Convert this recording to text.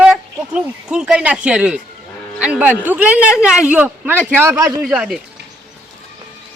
કોકનું ખૂન કરી નાખશે રે. અને બંદૂક લઈને જ આવી ગયો. મને ખેવા પાછું જવા દે.